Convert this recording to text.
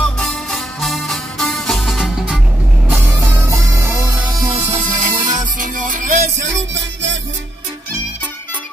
Una cosa es ser buenazo y otra es ser un pendejo.